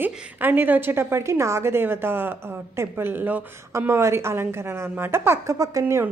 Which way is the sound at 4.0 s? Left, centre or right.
Right.